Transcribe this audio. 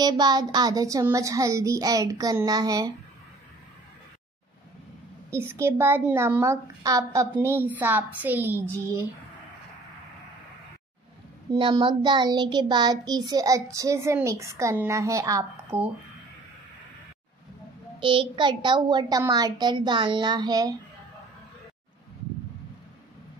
के बाद आधा चम्मच हल्दी ऐड करना है। इसके बाद नमक आप अपने हिसाब से लीजिए। नमक डालने के बाद इसे अच्छे से मिक्स करना है आपको। एक कटा हुआ टमाटर डालना है।